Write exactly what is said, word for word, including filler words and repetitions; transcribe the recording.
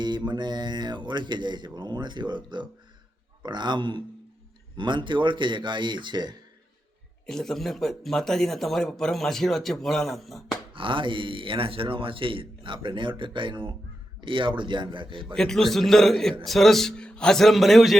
મને ઓળખી જાય છે, પણ હું નથી ઓળખતો, પણ આમ મનથી ઓળખે છે કે આ એ છે. એટલે તમને પ- માતાજીના તમારે પરમ આશીર્વાદ છે ભોળાનાથના. હા, એ એના શરણોમાં છે ઈ. આપણે નેવું ટકા એનું એ આપણું ધ્યાન રાખે. બાકી એટલું સુંદર એક સરસ આશ્રમ બનાવ્યું છે.